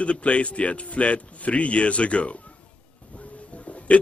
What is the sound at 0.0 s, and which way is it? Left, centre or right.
Speech, left.